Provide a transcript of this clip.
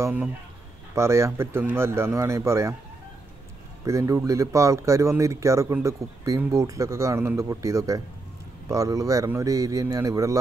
ഒന്നും പറയാൻ പറ്റുന്നതല്ല എന്ന് വേണമെങ്കിൽ പറയാം. അപ്പോൾ ഇതിന്റെ ഉള്ളിൽ ഇപ്പോൾ ആൾക്കാർ വന്ന് ഇരിക്കാറൊക്കെ ഉണ്ട്. കുപ്പിയും ബോട്ടിലൊക്കെ കാണുന്നുണ്ട് പൊട്ടിയതൊക്കെ. അപ്പോൾ ആളുകൾ വരണ ഒരു ഏരിയ തന്നെയാണ്. ഇവിടെയുള്ള.